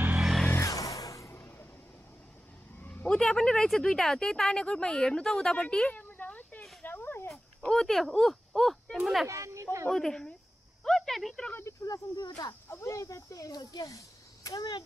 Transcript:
ऊ त्यहाँ पनि रहेछ दुईटा, त्यही तानेकोमा हेर्नु त उतापट्टि। ऊ त्यो ऊ ऊ मुना ऊ त्यो ऊ त्यहाँ भित्र कति ठुला छन् दुईवटा। त्यही हो क्या।